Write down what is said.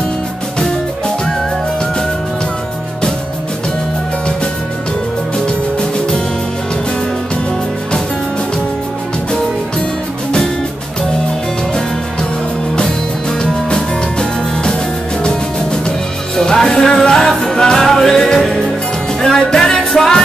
So I can laugh about it, and I better try.